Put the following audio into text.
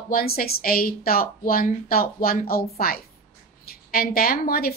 168.1.105, and then modify.